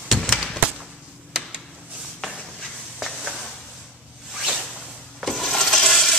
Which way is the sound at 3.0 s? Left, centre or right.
Centre.